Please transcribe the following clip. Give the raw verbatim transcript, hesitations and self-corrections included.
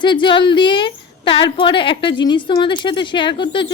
জল দিয়ে তারপরে একটা জিনিস তোমাদের সাথে শেয়ার করতে।